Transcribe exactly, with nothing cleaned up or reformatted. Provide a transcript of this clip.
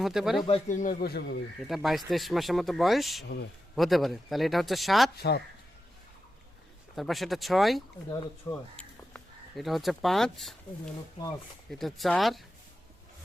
হতে পারে? বাইশ তেইশ মাস বয়স হবে। এটা বাইশ তেইশ মাসের মতো বয়স হবে। হতে পারে। তাহলে এটা হচ্ছে সাত। সাত। তারপর সেটা ছয়। এটা হলো ছয়। এটা হচ্ছে পাঁচ। এটা হলো পাঁচ। এটা চার।